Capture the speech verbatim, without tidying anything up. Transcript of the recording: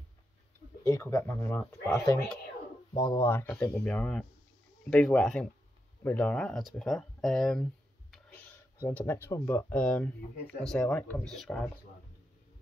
He could get man of the match, but I think more than likely, I think we'll be alright. But either way, I think we're alright, to be fair. Um, so on to the next one, but um, I say like, comment, subscribe.